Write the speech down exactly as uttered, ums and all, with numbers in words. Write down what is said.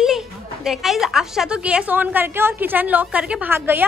देख गाइस अफशा तो gas on करके और किचन लॉक करके भाग गई है।